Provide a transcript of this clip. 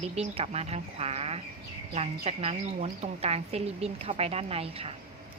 ริบบิ้นกลับมาทางขวา หลังจากนั้นม้วนตรงกลางเส้นริบบิ้นเข้าไปด้านในค่ะ